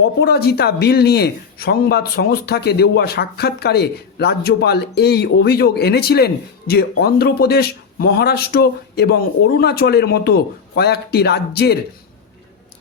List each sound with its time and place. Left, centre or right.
0.0 s speech: left